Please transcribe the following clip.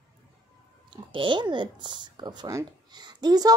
Okay, let's go for it. These